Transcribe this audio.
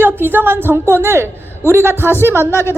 비정한 정권을 우리가 다시 만나게.